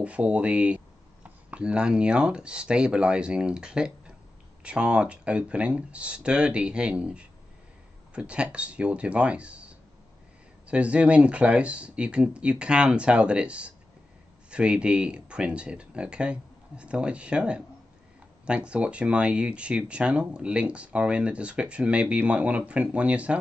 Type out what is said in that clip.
For the lanyard, stabilizing clip, charge opening, sturdy hinge, protects your device. So zoom in close, you can tell that it's 3D printed. Okay, I thought I'd show it. Thanks for watching my YouTube channel. Links are in the description. Maybe you might want to print one yourself.